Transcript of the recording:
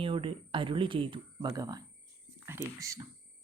അരുളി ചെയ്തു ഭഗവാൻ. ഹരേ കൃഷ്ണ.